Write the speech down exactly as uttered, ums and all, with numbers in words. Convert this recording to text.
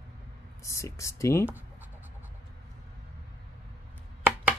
sixteen.